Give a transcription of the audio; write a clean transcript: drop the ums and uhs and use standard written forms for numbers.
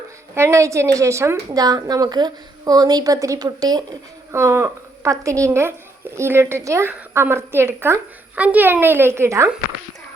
എണ്ണ ഒഴിച്ചതിന് ശേഷം ഇതാ നമുക്ക് നെയ്പത്തിരി പുട്ടി പത്തിരീന്റെ ഇതിലിട്ടിട്ട് അമർത്തിയെടുക്കാം. അതിന്റെ എണ്ണയിലേക്ക് ഇടാം.